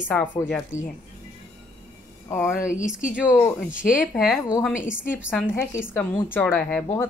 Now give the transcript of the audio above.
साफ़ हो जाती है। और इसकी जो शेप है वो हमें इसलिए पसंद है कि इसका मुंह चौड़ा है, बहुत।